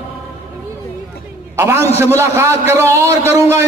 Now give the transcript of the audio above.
अवाम से मुलाकात कर रहा हूं और करूंगा।